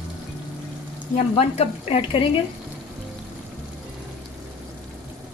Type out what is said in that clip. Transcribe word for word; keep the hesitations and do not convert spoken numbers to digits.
ये हम one cup add करेंगे।